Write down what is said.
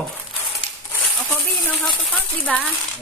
Oh, Kobe, you know how to count, di ba?